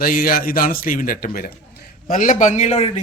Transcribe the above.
ഇതാണ് സ്ലീവിന്റെ അറ്റം വരിക. നല്ല ഭംഗിയുള്ള ഒരു.